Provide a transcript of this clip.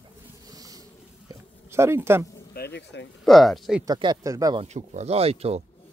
Szerintem. Persze, itt a kettes, be van csukva az ajtó.